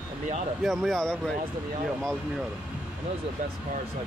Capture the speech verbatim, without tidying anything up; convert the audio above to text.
A Miata. Yeah, Miata, right. Mazda Miata. Yeah, Mazda Miata. And those are the best cars. Like.